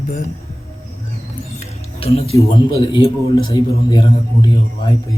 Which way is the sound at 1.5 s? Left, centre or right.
Left.